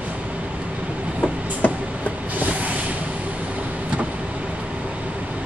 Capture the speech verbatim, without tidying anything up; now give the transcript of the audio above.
(no speech)